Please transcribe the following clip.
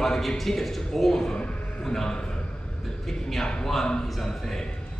Either give tickets to all of them or none of them, but picking out one is unfair.